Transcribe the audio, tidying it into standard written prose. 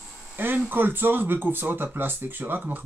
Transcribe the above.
אין כל צורך בקופסאות הפלסטיק שרק.